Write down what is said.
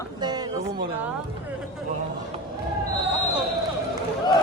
네, 그렇습니다.